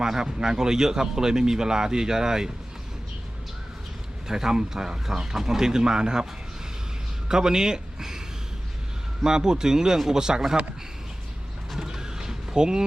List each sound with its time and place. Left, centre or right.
0.0 s speech: centre
4.3 s speech: centre
7.3 s a man's voice: centre
9.2 s speech: centre
11.8 s a sound: centre